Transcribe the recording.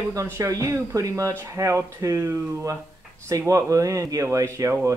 We're going to show you pretty much how to see what we're in giveaway show. We'll